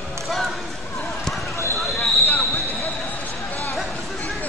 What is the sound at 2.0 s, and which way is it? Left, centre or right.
Basketball bounce, left.